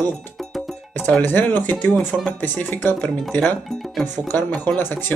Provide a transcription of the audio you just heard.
Producto. Establecer el objetivo en forma específica permitirá enfocar mejor las acciones.